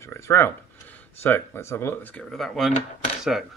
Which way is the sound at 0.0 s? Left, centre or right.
Left.